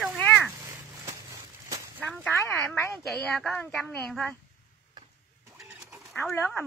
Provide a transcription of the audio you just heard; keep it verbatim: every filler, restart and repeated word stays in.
Luôn ha. Năm cái à, em bán cho chị có một trăm ngàn thôi. Áo lớn là.